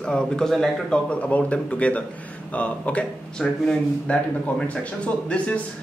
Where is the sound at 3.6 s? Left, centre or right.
Centre.